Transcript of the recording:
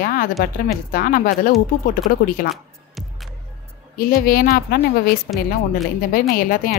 அது butter milk தான். நம்ம அதில் உப்பு போட்டு கூட குடிக்கலாம். இல்லை வேணாம் அப்படின்னா நம்ம வேஸ்ட் பண்ணிடலாம், ஒன்றும் இல்லை. இந்த மாதிரி நான் எல்லாத்தையும்.